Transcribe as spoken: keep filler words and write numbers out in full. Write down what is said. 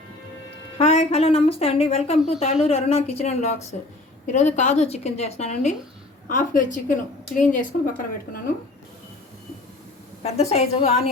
Hi, hello, నమస్తే అండి. Welcome to Talluri Aruna Kitchen and Vlogs. ఈరోజు కాజు చికెన్ చేస్తున్నానండి. Half KG chicken clean చేసుకుని పక్కన పెట్టుకున్నాను. పెద్ద సైజు ఆనియన్.